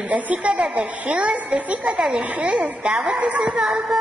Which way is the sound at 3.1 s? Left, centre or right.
Right.